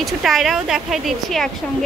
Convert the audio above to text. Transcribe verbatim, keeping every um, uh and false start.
কিছু টায়রাও দেখাই দিচ্ছি একসঙ্গে।